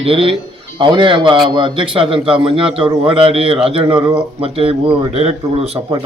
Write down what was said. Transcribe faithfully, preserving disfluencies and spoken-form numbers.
Dairy ಅವನೇ ಅಧ್ಯಕ್ಷ ಆದಂಥ ಮಂಜುನಾಥ್ ಅವರು ಓಡಾಡಿ, ರಾಜಣ್ಣವರು ಮತ್ತು ಇವು ಡೈರೆಕ್ಟರ್ಗಳು ಸಪೋರ್ಟ್.